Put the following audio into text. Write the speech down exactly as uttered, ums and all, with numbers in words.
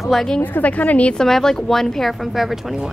Leggings, because I kind of need some. I have like one pair from Forever twenty-one.